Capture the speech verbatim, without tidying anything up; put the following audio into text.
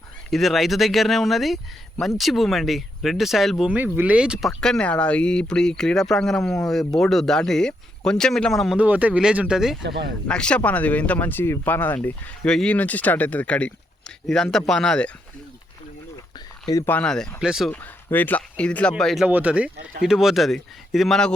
ఇది రైతు దగ్గరనే ఉన్నది. మంచి భూమి అండి, రెడ్ సాయిల్ భూమి. విలేజ్ పక్కనే ఆడ ఈ ఇప్పుడు ఈ క్రీడా ప్రాంగణం బోర్డు దాటి కొంచెం ఇట్లా మనం ముందు పోతే విలేజ్ ఉంటుంది. నక్ష పానది. ఇగో ఇంత మంచి పానదండి. ఇగో ఈ నుంచి స్టార్ట్ అవుతుంది కడి. ఇదంతా పానాదే, ఇది పానాదే. ప్లస్ ఇట్లా ఇది ఇట్లా ఇట్లా పోతుంది, ఇటు పోతుంది. ఇది మనకు.